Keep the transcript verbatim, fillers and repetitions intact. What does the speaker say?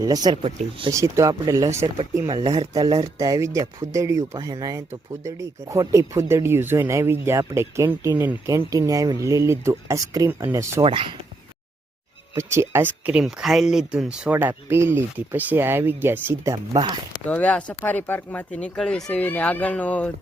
લસરપટ્ટી. પછી તો આપણે લસરપટ્ટીમાં લહરતા લહરતા આવી ગયા ફૂદડિયું પાસે. ના તો ફૂદડી ખોટી ફૂદડિયું જોઈને આવી ગયા આપણે કેન્ટીને ને કેન્ટીને આવીને લઈ લીધું આઈસ્ક્રીમ અને સોડા. પછી આઈસ્ક્રીમ ખાઈ લીધું ને સોડા પી લીધી. પછી આવી ગયા સીધા બહાર. તો હવે આ સફારી પાર્કમાંથી નીકળવી છે ને આગળનો.